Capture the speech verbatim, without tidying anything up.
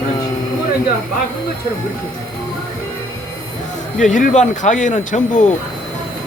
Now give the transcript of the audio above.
그거는 이제 막 한 것처럼 그렇게. 이게 일반 가게는 전부.